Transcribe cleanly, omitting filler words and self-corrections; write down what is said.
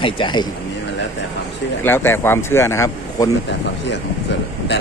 ใจ อันนี้มันแล้วแต่ความเชื่อ แล้วแต่ความเชื่อนะครับ คน แล้วแต่ความเชื่อของแต่